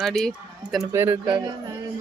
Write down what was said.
முன்னாடி இத்தனை பேர் இருக்காங்க.